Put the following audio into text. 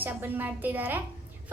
ಹಬ್ಬನ್ ಮಾಡ್ತಿದ್ದಾರೆ.